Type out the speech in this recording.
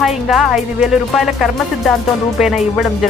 సహాయంగా 5,000 రూపాయల కర్మ సిద్ధాంతం రూపేణా ఇవ్వడం.